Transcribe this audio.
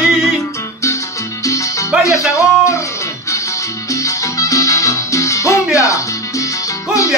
¡Vaya sabor! ¡Cumbia! ¡Cumbia!